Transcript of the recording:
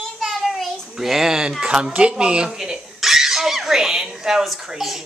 Bryn, come get me. Go get it. Oh, Bryn, that was crazy.